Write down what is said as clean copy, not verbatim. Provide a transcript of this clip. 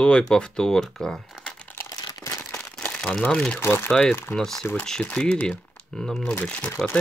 Ой, повторка. А нам не хватает, у нас всего 4. Намного еще не хватает.